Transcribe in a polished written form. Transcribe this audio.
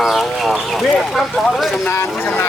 ชำนาญผู้ชำนาญ